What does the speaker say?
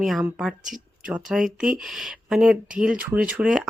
আমি আম পাড়ছি যথারীতি, মানে ঢিল ছুঁড়ে ছুঁড়ে।